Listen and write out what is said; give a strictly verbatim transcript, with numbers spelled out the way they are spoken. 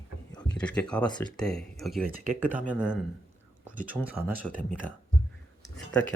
여기를 이렇게 까봤을 때 여기가 이제 깨끗하면은 굳이 청소 안 하셔도 됩니다. 세탁기.